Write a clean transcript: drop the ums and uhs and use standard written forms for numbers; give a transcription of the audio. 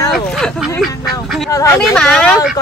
Ăn đi mà.